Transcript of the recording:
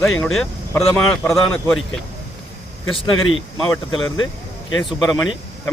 எங்களுடைய பிரதான கோரிக்கை. கிருஷ்ணகிரி மாவட்டத்திலிருந்து கே. சுப்பிரமணி.